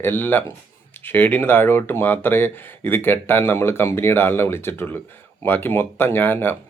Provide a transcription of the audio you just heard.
എല്ലാം ഷെയ്ഡിന് താഴോട്ട് മാത്രമേ ഇത് കെട്ടാൻ നമ്മൾ കമ്പനിയുടെ ആളിനെ വിളിച്ചിട്ടുള്ളൂ. ബാക്കി മൊത്തം ഞാൻ.